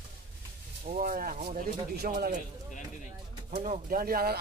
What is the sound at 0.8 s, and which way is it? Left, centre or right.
Speech, right.